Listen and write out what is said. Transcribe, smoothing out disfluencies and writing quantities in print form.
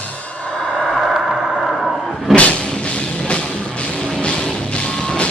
(no speech)